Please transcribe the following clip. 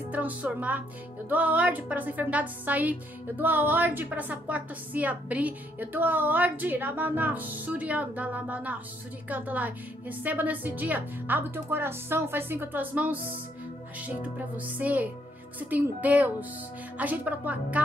Transformar. Eu dou a ordem para essa enfermidade sair. Eu dou a ordem para essa porta se abrir. Eu dou a ordem. Receba nesse dia. Abre o teu coração. Faz assim com as tuas mãos. Há jeito para você. Você tem um Deus. Há jeito para a tua casa.